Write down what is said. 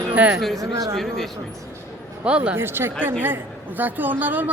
He. Müşterisinin hiçbir yeri değişmeyiz. Vallahi. Gerçekten zaten onlar olmasa.